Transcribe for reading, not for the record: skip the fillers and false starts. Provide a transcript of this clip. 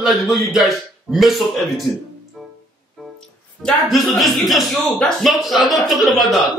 Like the way you guys mess up everything. I'm not talking about that.